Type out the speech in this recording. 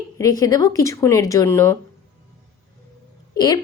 রেখে দেবো কিছুক্ষণের জন্য। এর।